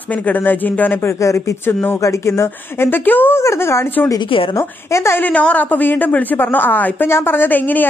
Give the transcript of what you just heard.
കിടന്ന് ജിന്റോനെ കയറി പിച്ചുന്നു, കടിക്കുന്നു, എന്തൊക്കെയോ കിടന്ന് കാണിച്ചുകൊണ്ടിരിക്കുകയായിരുന്നു. എന്തായാലും നോറ അപ്പൊ വീണ്ടും വിളിച്ച് പറഞ്ഞു, ആ ഇപ്പൊ ഞാൻ പറഞ്ഞത് എങ്ങനെയാ?